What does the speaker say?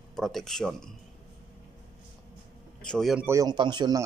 Protection. So yun po yung function ng